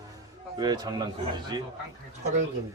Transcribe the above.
왜 장난 금지지? 촬영.